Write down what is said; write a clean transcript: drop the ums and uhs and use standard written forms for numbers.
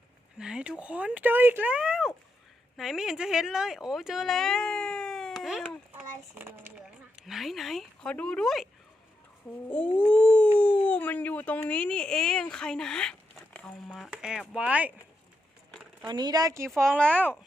ไหนทุกคนเจออีกแล้ว ไหนไม่เห็นจะเห็นเลย โอ้เจอแล้ว อะไรสีเหลืองๆนะ ไหนไหนขอดูด้วย อู้มันอยู่ตรงนี้นี่เองใครนะ เอามาแอบไว้ ตอนนี้ได้กี่ฟองแล้ว